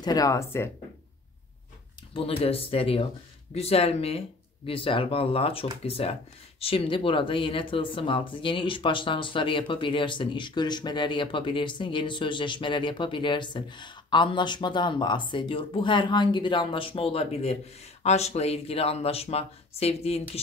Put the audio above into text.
Terazi. Bunu gösteriyor. Güzel mi? Güzel. Vallahi çok güzel. Şimdi burada yine tılsım altı. Yeni iş başlangıçları yapabilirsin. İş görüşmeleri yapabilirsin. Yeni sözleşmeler yapabilirsin. Anlaşmadan bahsediyor. Bu herhangi bir anlaşma olabilir. Aşkla ilgili anlaşma, sevdiğin kişi.